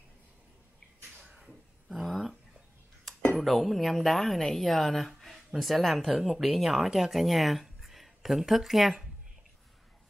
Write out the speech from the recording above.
Đó, đu đủ mình ngâm đá hồi nãy giờ nè. Mình sẽ làm thử một đĩa nhỏ cho cả nhà thưởng thức nha.